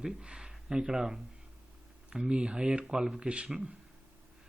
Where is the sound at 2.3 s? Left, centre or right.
Right.